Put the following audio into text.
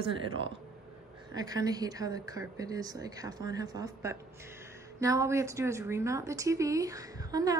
At all. I kind of hate how the carpet is like half on, half off, but now all we have to do is remount the TV on that.